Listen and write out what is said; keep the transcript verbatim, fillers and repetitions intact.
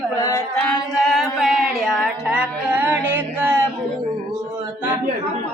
पतंग पड़्या ठकड़े कबूता।